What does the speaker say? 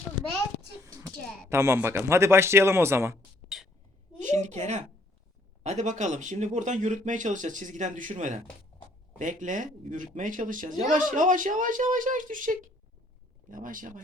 Ben çekeceğim. Tamam bakalım. Hadi başlayalım o zaman. Şimdi Kerem. Hadi bakalım. Şimdi buradan yürütmeye çalışacağız çizgiden düşürmeden. Bekle. Yürütmeye çalışacağız. Yavaş yavaş yavaş yavaş yavaş düşecek. Yavaş yavaş.